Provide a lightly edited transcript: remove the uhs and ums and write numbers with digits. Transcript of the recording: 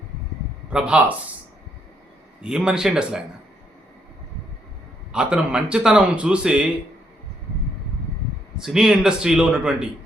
ప్రభాస్ ఏం మనిషి అండి అసలు ఆయన. అతను మంచితనం చూసి సినీ ఇండస్ట్రీలో ఉన్నటువంటి